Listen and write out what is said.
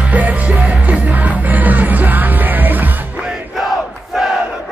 Get shit.